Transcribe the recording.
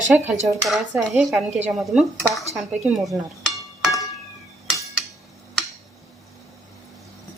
अशा खालच्यावर करायचं आहे, कारण की याच्यामध्ये मग पाक छानपैकी मुरणार.